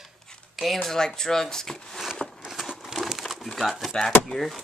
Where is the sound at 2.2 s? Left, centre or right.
Centre.